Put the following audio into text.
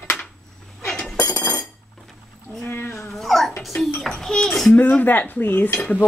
Move that, please. The bowl.